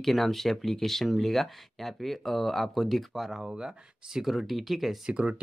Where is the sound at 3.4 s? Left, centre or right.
Centre.